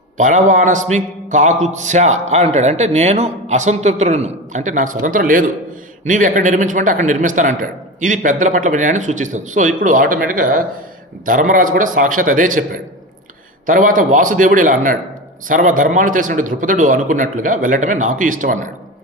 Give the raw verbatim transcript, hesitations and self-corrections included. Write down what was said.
పరవానస్మి కాకుత్స్య అంటాడు. అంటే నేను అసంతృప్తులను, అంటే నాకు స్వతంత్రం లేదు, నీవు ఎక్కడ నిర్మించమంటే అక్కడ నిర్మిస్తానంటాడు. ఇది పెద్దల పట్ల వినయాన్ని సూచిస్తుంది. సో ఇప్పుడు ఆటోమేటిక్గా ధర్మరాజు కూడా సాక్షాత్ అదే చెప్పాడు. తర్వాత వాసుదేవుడు ఇలా అన్నాడు, సర్వధర్మాలు తెలిసిన ద్రుపదుడు అనుకున్నట్లుగా వెళ్ళటమే నాకు ఇష్టం అన్నాడు.